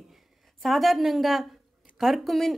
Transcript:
సాధారణంగా కర్కుమిన్